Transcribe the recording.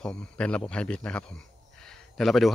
ผมเป็นระบบไฮบริดนะครับผม เดี๋ยวเราไปดู